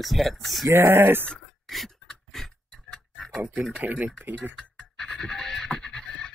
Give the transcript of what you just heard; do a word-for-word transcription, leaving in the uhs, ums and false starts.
Heads. Yes! Pumpkin painted penis.